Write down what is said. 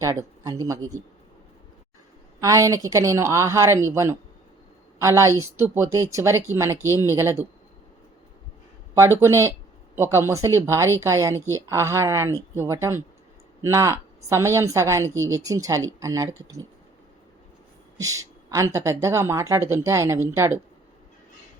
అంది మగిగి. ఆయనకిక నేను ఆహారం ఇవ్వను. అలా ఇస్తూ పోతే చివరికి మనకేం మిగలదు. పడుకునే ఒక ముసలి భారీకాయానికి ఆహారాన్ని ఇవ్వటం నా సమయం సగానికి వెచ్చించాలి అన్నాడు కిట్మి. అంత పెద్దగా మాట్లాడుతుంటే ఆయన వింటాడు.